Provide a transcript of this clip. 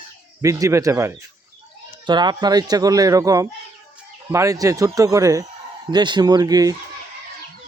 বৃদ্ধি পেতে পারে। তো আপনারা ইচ্ছা করলে এরকম বাড়িতে ছোট্ট করে দেশি মুরগি।